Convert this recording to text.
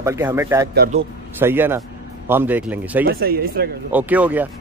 बल्कि हमें टैग कर दो, सही है ना, हम देख लेंगे। सही है, सही है, इस तरह कर लो। ओके हो गया।